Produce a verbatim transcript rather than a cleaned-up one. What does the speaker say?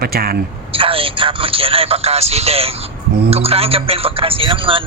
อาจารย์ ใช่ครับมาเขียนให้ปากกาสีแดง ทุกครั้งจะเป็นปากกาสีน้ำเงิน